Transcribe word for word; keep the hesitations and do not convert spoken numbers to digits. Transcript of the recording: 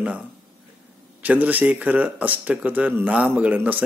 Chandrashekhara ಅಷ್ಟಕದ ನಾಮಗಳನ್ನು.